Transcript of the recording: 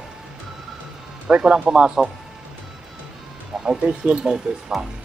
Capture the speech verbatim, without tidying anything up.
Try ko lang pumasok. May face shield, may face mask.